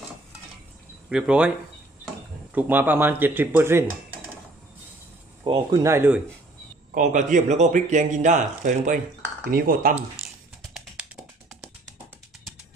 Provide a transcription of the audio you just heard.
เรียบร้อย สุกมาประมาณ 70% ก็เอาขึ้นได้เลย ก็เอากระเทียมแล้วก็พริกแกงจินดาใส่ลงไป ทีนี้ก็ตำ